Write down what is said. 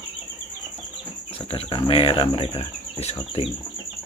Sadar kamera mereka di shooting.